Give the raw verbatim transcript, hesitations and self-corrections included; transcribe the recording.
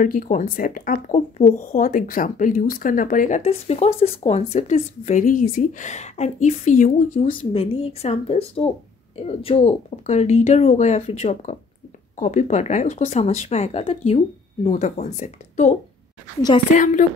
की कॉन्सेप्ट आपको बहुत एग्जाम्पल यूज़ करना पड़ेगा। This because this concept is very easy and if you use many examples तो जो आपका रीडर होगा या फिर जो आपका कॉपी पढ़ रहा है उसको समझ में आएगा that you know the concept. तो जैसे हम लोग।